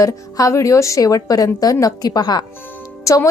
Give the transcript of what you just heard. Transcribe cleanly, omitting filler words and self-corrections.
हा व्हिडिओ शेवटपर्यंत नक्की पहा. चमोली.